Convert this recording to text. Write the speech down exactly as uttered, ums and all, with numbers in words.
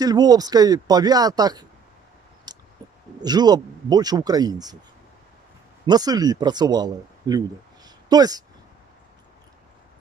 Львовской, повятах жило більше українців. На селі працювали люди. Тобто.